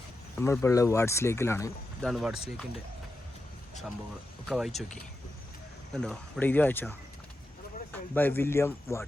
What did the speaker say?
നമ്മളിപ്പോൾ ഉള്ളത് വാട്സ് ലേക്കിലാണ്. ഇതാണ് വാട്സ് ലേക്കിന്റെ സംഭവങ്ങൾ ഒക്കെ വായിച്ചു നോക്കി. കണ്ടോ, ഇവിടെ ഇത് വായിച്ചോ, ബൈ വില്യം.